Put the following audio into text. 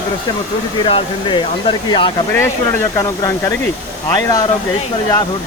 దృశ్యము చూసి తీరాల్సిందే. అందరికీ ఆ కపిలేశ్వరుడి యొక్క అనుగ్రహం కలిగి ఆయురారోగ్య ఐశ్వర్యాభివృద్ధి.